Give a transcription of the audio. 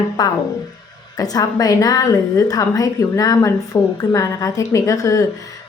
เป่ากระชับใบหน้าหรือทำให้ผิวหน้ามันฟูขึ้นมานะคะ เทคนิคก็คือ